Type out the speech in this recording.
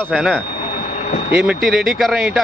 है ना, ये मिट्टी रेडी कर रहे हैं ईटा।